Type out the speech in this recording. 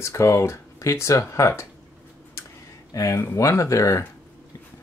It's called Pizza Hut. And one of their